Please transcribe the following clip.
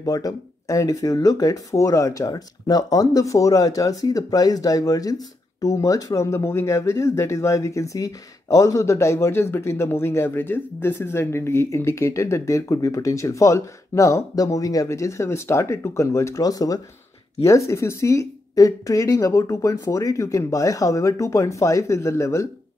Bottom. And if you look at 4-hour charts, now on the 4-hour chart, see the price divergence too much from the moving averages. That is why we can see also the divergence between the moving averages. This is an indicated that there could be potential fall. Now the moving averages have started to converge crossover. Yes, if you see it trading about 2.48, you can buy. However, 2.5 is the level.